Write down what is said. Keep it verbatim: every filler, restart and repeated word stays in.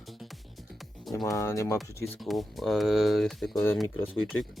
Nie ma, nie ma przycisku, e, jest tylko ten mikroswitchik.